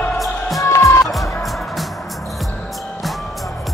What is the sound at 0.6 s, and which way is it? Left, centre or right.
Music, left.